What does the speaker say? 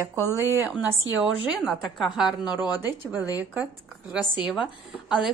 Коли у нас є ожина, така гарно родить, велика, красива, але